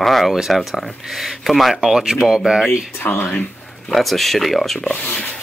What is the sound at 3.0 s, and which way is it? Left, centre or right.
Speech, left.